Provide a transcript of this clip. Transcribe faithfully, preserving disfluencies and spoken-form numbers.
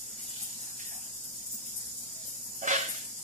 (no speech)